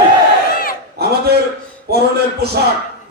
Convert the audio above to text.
আমাদের পরনের পোশাক।